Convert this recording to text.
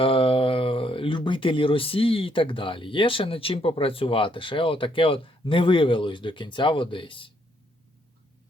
любителі Росії і так далі. Є ще над чим попрацювати, ще отаке от не вивелось до кінця в Одесі.